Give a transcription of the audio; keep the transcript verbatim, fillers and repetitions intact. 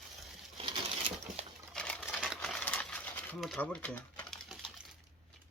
한번 다 버릴게요.